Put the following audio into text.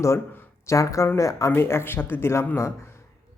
যার কারণে আমি একসাথে দিলাম না।